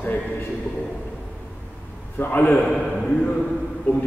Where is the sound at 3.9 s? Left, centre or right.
Left.